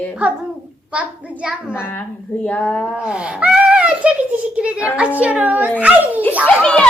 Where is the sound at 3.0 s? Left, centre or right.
Centre.